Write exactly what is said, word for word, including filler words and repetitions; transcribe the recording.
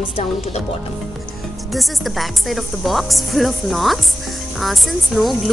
Down to the bottom. So this is the back side of the box, full of knots. Uh, since no glue